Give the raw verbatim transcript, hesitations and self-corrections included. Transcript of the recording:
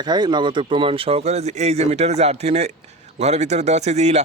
দেখাই নগদ প্রমাণ সহকারে যে এই যে মিটারে যে আর্থিনে ঘরের ভিতরে দেওয়া আছে যে।